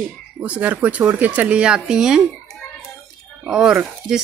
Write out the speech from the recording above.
उस घर को छोड़ के चली जाती हैं और जिस।